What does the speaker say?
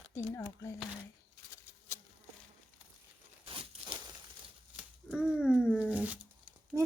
ดินออกหลายๆ ไม่